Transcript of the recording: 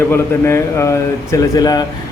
അതേപോലെ തന്നെ ചില ചില